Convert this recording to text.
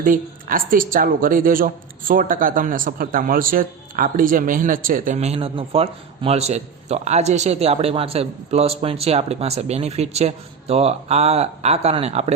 જલ્દી આજથી જ ચાલુ કરી દેજો. 100% તમને સફળતા મળશે. આપણી જે મહેનત છે તે મહેનતનું ફળ મળશે. તો આ જે છે તે આપણી પાસે પ્લસ પોઈન્ટ છે, આપણી પાસે બેનિફિટ છે. તો આ કારણે આપણે.